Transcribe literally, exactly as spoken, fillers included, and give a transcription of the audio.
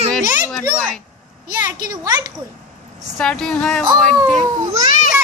Red, blue and white. Yeah, কিন্তু white কই? Starting হয় হোয়াইট দিয়ে।